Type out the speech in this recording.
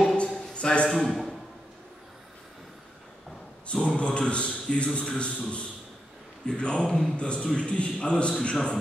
Seist du. Sohn Gottes, Jesus Christus, wir glauben, dass durch dich alles geschaffen.